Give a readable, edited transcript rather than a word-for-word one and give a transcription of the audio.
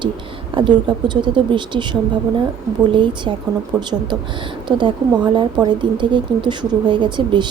আর দুর্গাপুজোতে তো বৃষ্টির সম্ভাবনা বলেইছে এখনও পর্যন্ত। তো দেখো মহালয়ার পরের দিন থেকেই কিন্তু শুরু হয়ে গেছে বৃষ্টি।